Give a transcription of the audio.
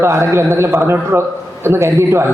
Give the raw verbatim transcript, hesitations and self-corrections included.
ആരെങ്കിലും എന്തെങ്കിലും പറഞ്ഞിട്ടോ എന്ന് കരുതിയിട്ടോ അല്ല.